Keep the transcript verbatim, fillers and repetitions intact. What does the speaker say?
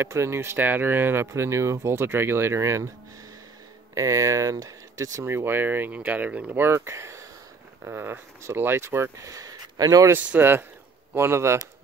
I put a new stator in, I put a new voltage regulator in, and did some rewiring and got everything to work. Uh, so the lights work. I noticed uh, one of the